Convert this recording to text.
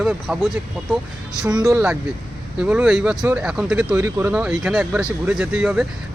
হবে, ভাবো যে কত সুন্দর লাগবে। আমি বলবো এই বছর এখন থেকে তৈরি করে নাও, এইখানে একবার এসে ঘুরে যেতেই হবে।